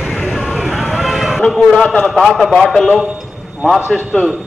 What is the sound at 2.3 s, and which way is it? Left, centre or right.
Speech, centre.